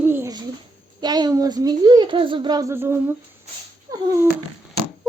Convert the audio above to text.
Ніжний. Я йому змію якраз забрав додому.